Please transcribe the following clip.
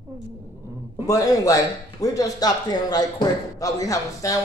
But anyway, we just stopped in right quick. Thought we have a sandwich.